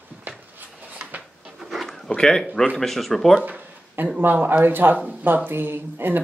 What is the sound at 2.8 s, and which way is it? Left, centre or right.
Speech, centre.